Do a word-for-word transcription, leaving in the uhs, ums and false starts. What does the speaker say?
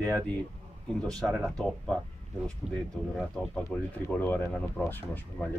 L'idea di indossare la toppa dello scudetto, ovvero la toppa con il tricolore l'anno prossimo sulla maglia.